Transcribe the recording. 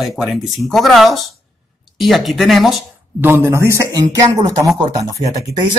De 45 grados y aquí tenemos donde nos dice en qué ángulo estamos cortando. Fíjate, aquí te dice